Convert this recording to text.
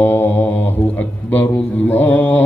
Allah Akbar.